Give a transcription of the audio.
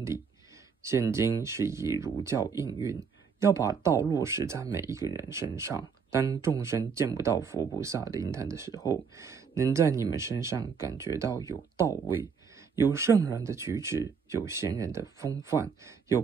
理。现今是以儒教应运，要把道落实在每一个人身上。当众生见不到佛菩萨灵坛的时候，能在你们身上感觉到有道味，有圣人的举止，有贤人的风范，有。